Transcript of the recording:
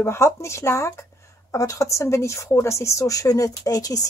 Überhaupt nicht lag. Aber trotzdem bin ich froh, dass ich so schöne ATC.